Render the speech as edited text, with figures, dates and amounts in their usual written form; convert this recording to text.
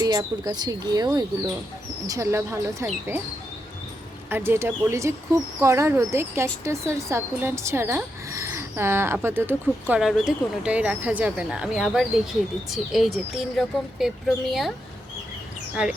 এই আপুর কাছে গিয়েও এগুলো ইনশাল্লাহ ভালো থাকবে। আর যেটা বলি যে খুব কড়া রোদে ক্যাকটাস আর সাকুল্যান্ট ছাড়া আপাতত খুব কড়া রোদে কোনোটাই রাখা যাবে না। আমি আবার দেখিয়ে দিচ্ছি, এই যে 3 রকম পেপরোমিয়া আর